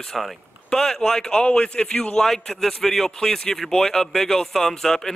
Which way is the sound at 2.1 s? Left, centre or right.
Centre.